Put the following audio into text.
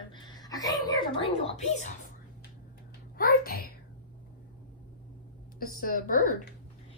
I came here to bring you a peace offering. Right there. It's a bird.